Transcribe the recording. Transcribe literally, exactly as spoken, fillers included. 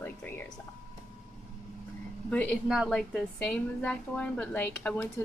Like three years now. But it's not like the same exact one, but like I went to